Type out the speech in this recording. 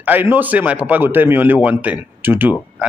I know say my papa go tell me only one thing to do. And